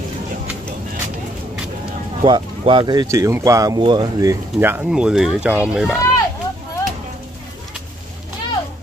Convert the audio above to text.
Qua cái chị hôm qua mua gì nhãn mua gì để cho mấy bạn.